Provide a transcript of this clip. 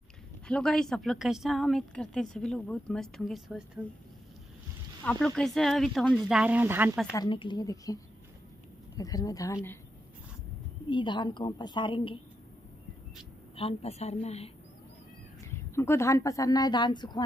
Hello guys, आप लोग कैसे हैं? उम्मीद करते हैं सभी लोग बहुत मस्त होंगे, स्वस्थ होंगे। आप लोग कैसे हैं? अभी तो हम जा रहे हैं धान पसारने के लिए। देखिए तो घर में धान है, ये धान को हम पसारेंगे। धान पसारना है हमको, धान पसारना है, धान सुखवाना।